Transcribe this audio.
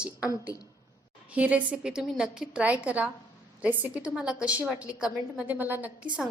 आमटी. ही रेसिपी तुम्ही नक्की ट्राय करा. रेसिपी तुम्हाला कशी वाटली कमेंटमध्ये मला नक्की सांगा.